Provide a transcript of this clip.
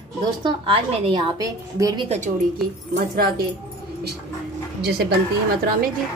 दोस्तों आज मैंने यहाँ पे बेड़वी कचौड़ी की मथुरा के जैसे बनती है मथुरा में जी।